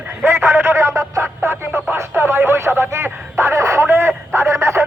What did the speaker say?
এইখানে যদি আমরা চারটা কিংবা পাঁচটা ভাই বৈশা থাকি, তাদের শুনে তাদের মেসেঞ্জার।